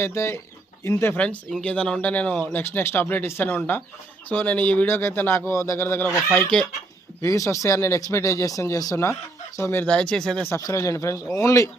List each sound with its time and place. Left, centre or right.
0.0 s speech: left
1.1 s speech: centre
2.6 s speech: left
5.5 s speech: left
7.2 s speech: left
9.6 s speech: left
9.8 s speech: centre
10.7 s speech: left